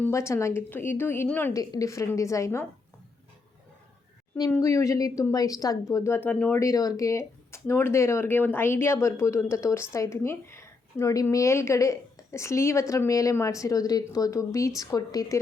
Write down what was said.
ತುಂಬ ಚೆನ್ನಾಗಿತ್ತು. ಇದು ಇನ್ನೊಂದು ಡಿಫ್ರೆಂಟ್ ಡಿಸೈನು. ನಿಮಗೂ ಯೂಶ್ವಲಿ ತುಂಬ ಇಷ್ಟ ಆಗ್ಬೋದು, ಅಥವಾ ನೋಡಿರೋರಿಗೆ ನೋಡದೇ ಇರೋರಿಗೆ ಒಂದು ಐಡಿಯಾ ಬರ್ಬೋದು ಅಂತ ತೋರಿಸ್ತಾ ಇದ್ದೀನಿ. ನೋಡಿ, ಮೇಲ್ಗಡೆ ಸ್ಲೀವ್ ಹತ್ರ ಮೇಲೆ ಮಾಡಿಸಿರೋದ್ರು ಇರ್ಬೋದು, ಬೀಡ್ಸ್ ಕೊಟ್ಟು.